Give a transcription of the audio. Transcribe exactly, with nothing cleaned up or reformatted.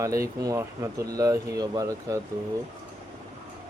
আলাইকুম রহমতুল্লাহি ওবারাকাতুহু।